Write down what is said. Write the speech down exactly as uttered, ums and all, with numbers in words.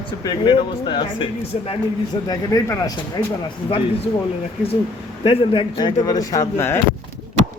Pregnant অবস্থায় আছে। নামিয়ে গেছে, নামিয়ে গেছে, দেখেন এই পার আসেন, এই পার আসেন, যার কিছু বলে না কিছু দেখেন, একেবারে স্বাদ না, হ্যাঁ?